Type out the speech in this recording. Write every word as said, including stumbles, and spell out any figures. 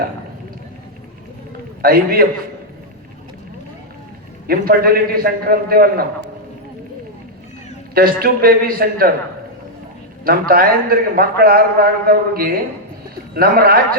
I V F, infertility centre ಅಂತೇವಲ್ಲ ನಾವು, test tube baby centre. ನಮ್ಮ ತಾಯಂದ್ರಿಗೆ ಮಕ್ಕಳು ಆರ್ದಾಗದವ್ರಿಗೆ ನಮ್ಮ ರಾಜ್ಯ.